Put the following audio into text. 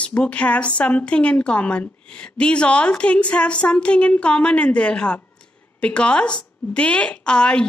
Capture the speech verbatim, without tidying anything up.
Book have something in common. These all things have something in common in their hub because they are.